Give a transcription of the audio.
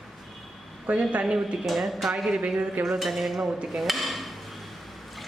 கொஞ்சம் தண்ணி ஊற்றிக்கோங்க. காய்கறி வேகிறதுக்கு எவ்வளோ தண்ணி வேணுமோ ஊற்றிக்கோங்க.